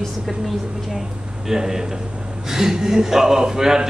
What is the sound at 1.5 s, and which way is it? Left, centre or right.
Speech, centre.